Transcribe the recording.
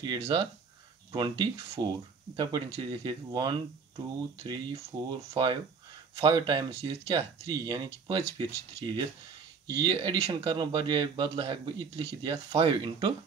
8s are 24۔ یِتھے پٲٹھۍ چھِ ییٚتہِ 1 2 3 4 5، 5 ٹایمٕز چھِ ییٚتہِ کیٛاہ؟ 3، یعنی کہِ پانٛژِ پھِرِ چھِ 3 دِتھ۔ یہِ ایڈِشن کرنہٕ بجایہِ بدلہٕ ہٮ۪کہٕ بہٕ یہِ تہِ لیکھِتھ یَتھ 5 اِنٹُو۔